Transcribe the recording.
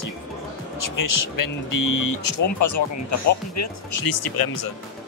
Sprich, wenn die Stromversorgung unterbrochen wird, schließt die Bremse.